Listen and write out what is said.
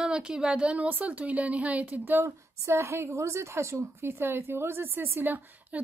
أمامك بعد أن وصلت إلى نهاية الدور سأحيك غرزة حشو في ثالث غرزة سلسلة.